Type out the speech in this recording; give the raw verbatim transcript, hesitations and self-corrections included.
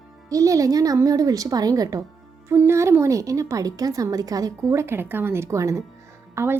ഇല്ല ഇല്ല, ഞാൻ അമ്മയോട് വിളിച്ച് പറയും കേട്ടോ. പുന്നാര മോനെ എന്നെ പഠിക്കാൻ സമ്മതിക്കാതെ കൂടെ കിടക്കാൻ വന്നിരിക്കുവാണെന്ന്. അവൾ.